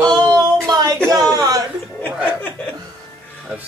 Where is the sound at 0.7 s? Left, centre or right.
Right.